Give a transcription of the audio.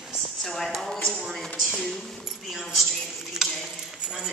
So I always wanted to be on the street with PJ, one that